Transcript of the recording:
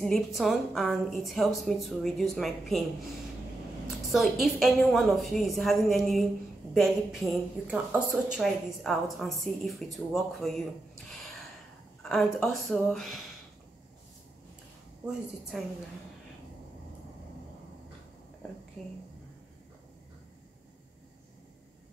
Lipton, and it helps me to reduce my pain. So if any one of you is having any belly pain, you can also try this out and see if it will work for you. And also, what is the time now? Okay.